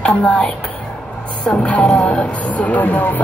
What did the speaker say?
I'm like some kind of supernova.